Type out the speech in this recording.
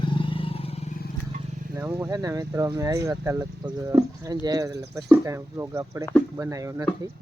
ને હું છે ને મિત્રો, અમે આવ્યા હતા લગભગ સાંજે આવ્યા, એટલે પછી કાંઈ બ્લોગ આપણે બનાવ્યો નથી.